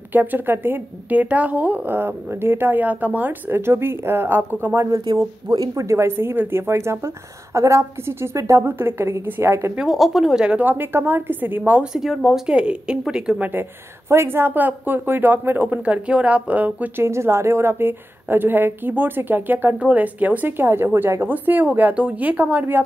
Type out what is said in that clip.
Capture करते हैं। Data हो, डेटा या कमांड्स, जो भी आपको कमांड मिलती है वो इनपुट डिवाइस से ही मिलती है। फॉर एग्जांपल अगर आप किसी चीज़ पे डबल क्लिक करेंगे किसी आइकन पे, वो ओपन हो जाएगा। तो आपने कमांड किससे दी, माउस से दी, और माउस क्या है, इनपुट इक्विपमेंट है। फॉर एग्जाम्पल आपको कोई डॉक्यूमेंट ओपन करके और आप कुछ चेंजेस ला रहे हो और आपने जो है कीबोर्ड से क्या किया, कंट्रोल एस किया, उसे क्या हो जाएगा, वो सेव हो गया। तो ये कमांड भी आप।